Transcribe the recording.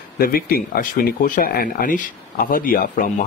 The victim, Ashwini Khosha and Anish Avadia from